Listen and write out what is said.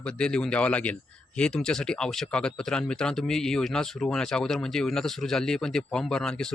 मध्ये लिहून द्यावं लागेल. हे तुमच्यासाठी आवश्यक कागदपत्र. आणि मित्रांनो, तुम्ही ही योजना सुरू होण्याच्या अगोदर, म्हणजे योजना तर सुरू झाली आहे, पण ते फॉर्म भरणं आणखी.